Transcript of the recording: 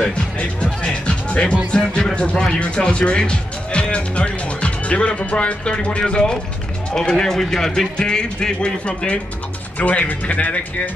April 10th. April 10th. Give it up for Brian. You gonna tell us your age? Yeah, 31. Give it up for Brian, 31 years old. Over here we've got Big Dave. Dave, where you from, Dave? New Haven, Connecticut.